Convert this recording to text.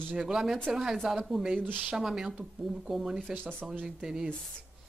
De regulamento serão realizadas por meio do chamamento público ou manifestação de interesse.